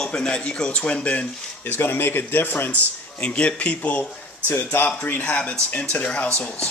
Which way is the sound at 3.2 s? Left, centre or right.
Left.